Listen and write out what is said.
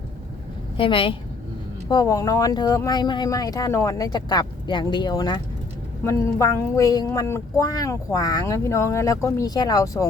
ใช่ไหม อืม พ่อบอกนอนเถอะไม่ไม่ไม่ถ้านอนน่าจะกลับอย่างเดียวนะ มันวังเวงมันกว้างขวางนะพี่น้องนะแล้วก็มีแค่เราสอง